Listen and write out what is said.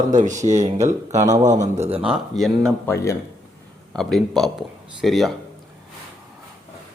விஷயங்கள் கனவாக வந்ததுன்னா என்ன பயன் அப்படின்னு பார்ப்போம். சரியா?